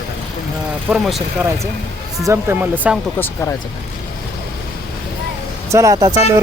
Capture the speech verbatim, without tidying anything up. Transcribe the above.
Promotion करायचं जमतंय म्हणलं, सांगतो कसं करायचं काय. चला आता चालू.